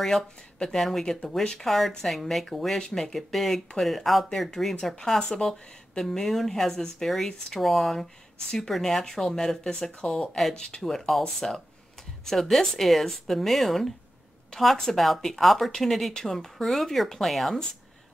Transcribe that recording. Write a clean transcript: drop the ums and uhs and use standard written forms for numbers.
But then we get the wish card saying make a wish, make it big, put it out there, dreams are possible. The moon has this very strong supernatural metaphysical edge to it also. So this is the moon talks about the opportunity to improve your plans.